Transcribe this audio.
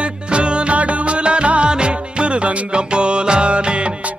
நடுவுல நானே மிருதங்கம் போலானேன்.